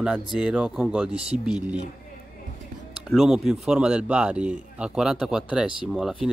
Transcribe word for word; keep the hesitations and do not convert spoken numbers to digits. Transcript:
uno a zero con gol di Sibilli. L'uomo più in forma del Bari al quarantaquattresimo, alla fine.